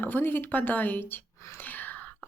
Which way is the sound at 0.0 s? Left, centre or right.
Left.